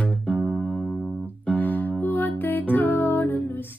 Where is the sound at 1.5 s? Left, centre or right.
Left.